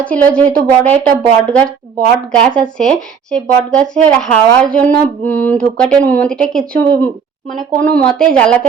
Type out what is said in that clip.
ছিল যেহেতু বড় একটা বট গাছ আছে, সেই বট গাছের হাওয়ার জন্য ধূপকাঠির মোমবাতিটা কিছু মানে কোনো মতে জ্বালাতে।